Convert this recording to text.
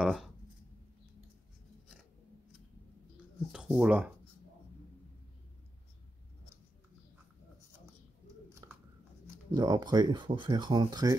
Voilà. Le trou là. Donc après, il faut faire rentrer.